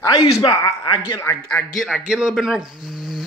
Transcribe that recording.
I use about, I get a little bit of.